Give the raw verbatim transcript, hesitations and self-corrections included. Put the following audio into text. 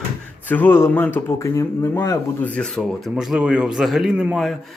Цього елементу поки ні- немає, буду з'ясовувати. Можливо, його взагалі немає.